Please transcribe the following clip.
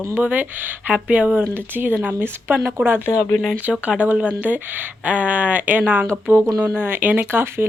ரொம்பவே ஹாப்பியாகவும் இருந்துச்சு. இதை நான் மிஸ் பண்ணக்கூடாது அப்படின்னு நினச்சோம். கடவுள் வந்து நான் அங்கே போகணுன்னு எனக்காக ஃபீல்.